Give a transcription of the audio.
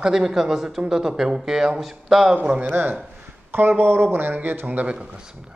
Academic한 것을 좀 더 더 배우게 하고 싶다 그러면은 컬버로 보내는 게 정답에 가깝습니다.